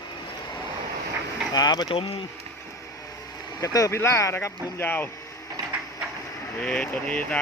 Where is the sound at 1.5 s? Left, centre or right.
Left.